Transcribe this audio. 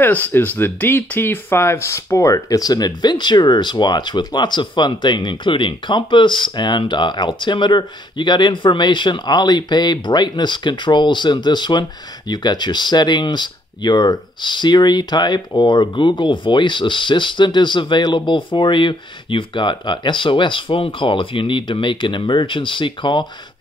This is the DT5 Sport. It's an adventurer's watch with lots of fun things, including compass and altimeter. You got information, Alipay, brightness controls in this one. You've got your settings, your Siri type or Google Voice Assistant is available for you. You've got SOS phone call if you need to make an emergency call.